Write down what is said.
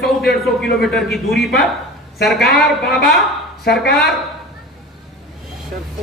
100-150 kilometre की दूरी पर सरकार बाबा सरकार।